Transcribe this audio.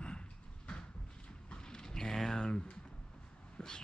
And the